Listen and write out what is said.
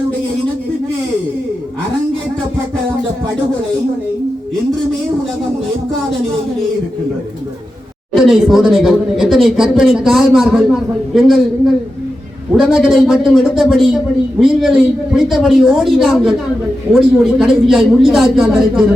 இனத்துக்கு அரங்கேற்றப்பட்ட அந்த படுகொலை என்றுமே உலகம் ஏற்காத நிலையிலே இருக்கின்றது. எத்தனை சோதனைகள், எத்தனை கற்பனை தாய்மார்கள் எங்கள் உடைமைகளை மட்டும் எடுத்தபடி உயிர்களை பிடித்தபடி ஓடினாங்கள். ஓடி ஓடி கடைசியாய் முள்ளிவாய்க்கால் வரை.